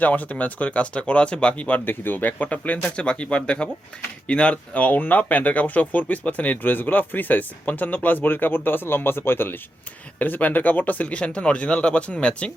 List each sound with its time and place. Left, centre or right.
0.0 s speech: left
1.8 s speech: left
10.2 s speech: left